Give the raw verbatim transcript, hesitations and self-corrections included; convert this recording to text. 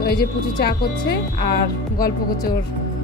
এই যে পুচু চা করছে আর গল্প করছে ওর।